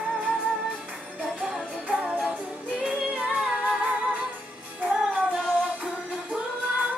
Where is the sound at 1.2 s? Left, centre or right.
Centre.